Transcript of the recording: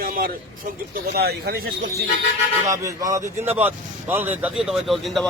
আমার সংক্ষিপ্ত কথা এখানেই শেষ করছি। খোদা হাফেজ। বাংলাদেশ জিন্দাবাদ, বাংলাদেশ জাতীয়তাবাদী দল জিন্দাবাদ।